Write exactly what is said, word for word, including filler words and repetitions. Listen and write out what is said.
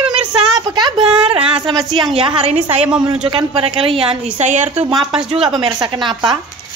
Pemirsa, apa kabar? Nah, selamat siang ya. Hari ini saya mau menunjukkan kepada kalian, saya tuh mapas juga pemirsa. Kenapa?